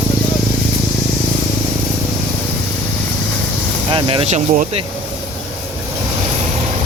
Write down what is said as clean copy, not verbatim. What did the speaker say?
Ah, meron siyang bote.